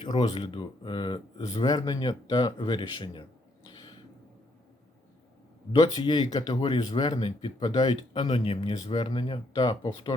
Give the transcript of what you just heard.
Розгляду звернення та вирішення. До цієї категорії звернень підпадають анонімні звернення та повторні.